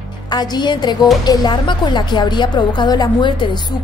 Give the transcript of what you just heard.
Allí entregó el arma con la que habría provocado la muerte de su